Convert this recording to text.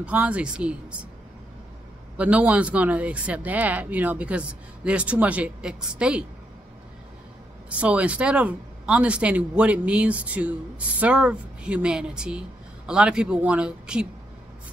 Ponzi schemes. But no one's going to accept that, you know, because there's too much at stake. So instead of understanding what it means to serve humanity, a lot of people want to keep